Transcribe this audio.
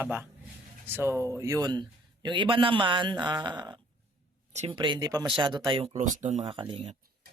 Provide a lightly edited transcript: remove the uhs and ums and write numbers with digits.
Ba. So, yun. Yung iba naman, siyempre, hindi pa masyado tayong close doon, mga kalingap.